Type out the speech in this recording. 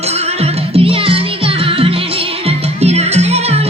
விடியாதிகால நேரத்தில்.